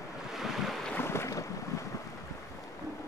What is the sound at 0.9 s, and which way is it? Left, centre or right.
Boat, left.